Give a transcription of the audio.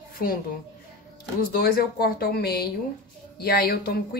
Fundo. Os dois eu corto ao meio e aí eu tomo cuidado.